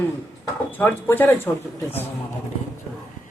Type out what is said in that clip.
ঝড়, প্রচারের ঝড় উঠেছে।